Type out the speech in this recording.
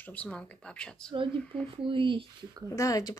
Чтобы с мамкой пообщаться. Ради пушистика. Да, ради.